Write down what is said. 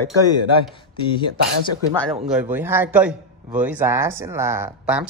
Cái cây ở đây thì hiện tại em sẽ khuyến mại cho mọi người với hai cây với giá sẽ là 800.